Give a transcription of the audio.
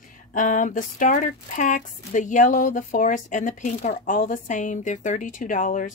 The starter packs, the yellow, the forest, and the pink are all the same. They're $32.